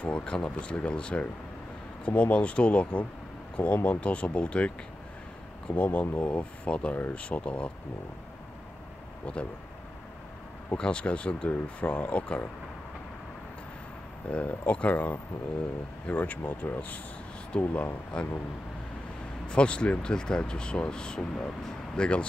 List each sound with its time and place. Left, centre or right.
0.0 s speech: centre
9.2 s speech: centre
10.8 s speech: centre
14.2 s speech: centre
19.4 s speech: centre